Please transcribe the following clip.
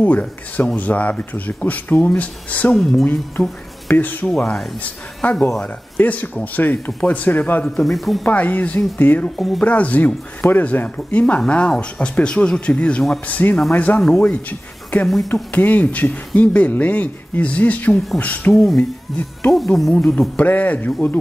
Que são os hábitos e costumes, são muito pessoais. Agora, esse conceito pode ser levado também para um país inteiro como o Brasil. Por exemplo, em Manaus, as pessoas utilizam a piscina mais à noite, porque é muito quente. Em Belém, existe um costume de todo mundo do prédio ou do